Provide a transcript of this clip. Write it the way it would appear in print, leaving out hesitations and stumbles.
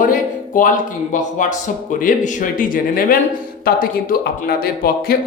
Call কিংবা WhatsApp করে বিষয়টি জেনে নেবেন, তাতে কিন্তু আপনাদের পক্ষে।